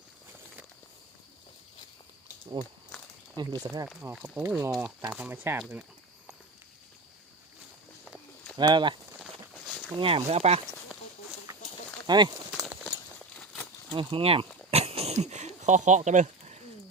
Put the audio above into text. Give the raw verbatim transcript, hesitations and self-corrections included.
โอ้ย นี่ดูสภาพอ๋อครับโอ้งอตามธรรมชาติเลยเนี่ย อะไรอะไร มันงามเพื่อเอาไป เอานี่ เออมันงาม เคาะเคาะกันเลย